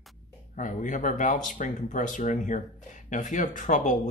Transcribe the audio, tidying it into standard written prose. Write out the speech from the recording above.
All right, we have our valve spring compressor in here. Now, if you have trouble